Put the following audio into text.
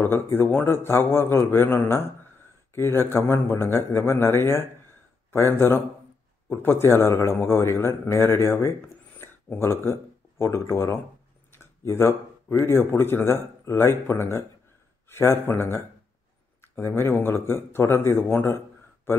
இது போன்ற தகவல்கள் வேணும்னா கீழே கமெண்ட் பண்ணுங்கள். இந்த மாதிரி நிறைய பயன் தரும் உற்பத்தியாளர்களை முகவரிகளை நேரடியாகவே உங்களுக்கு போட்டுக்கிட்டு வரோம். இதை வீடியோ பிடிச்சிருந்தால் லைக் பண்ணுங்கள், ஷேர் பண்ணுங்கள். அதேமாதிரி உங்களுக்கு தொடர்ந்து இது போன்ற.